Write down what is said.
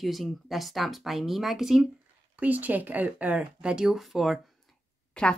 Using this Stamps by Me magazine. Please check out our video for craft.